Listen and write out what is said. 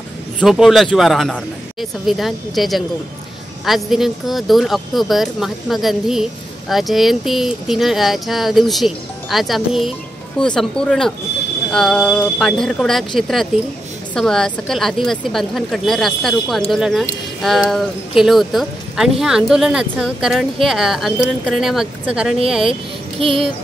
झोपवल्याशिवाय राहणार नाही. जय संविधान, जय जंगम. आज दिनांक 2 ऑक्टोबर महात्मा गांधी जयंती दिनाच्या दिवशी आज आम्ही संपूर्ण पांढरकवडा क्षेत्रातील सकल आदिवासी बांधवांकडनं रास्ता रोको आंदोलन केलं होतं. आणि ह्या आंदोलनाचं कारण, हे आंदोलन करण्यामागचं कारण हे आहे की